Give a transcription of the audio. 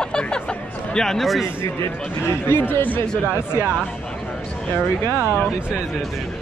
Yeah, and this is You did visit us, yeah. There we go. They said that.